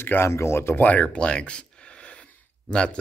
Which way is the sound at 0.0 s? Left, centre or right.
Left.